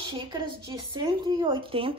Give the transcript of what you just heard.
Xícaras de 180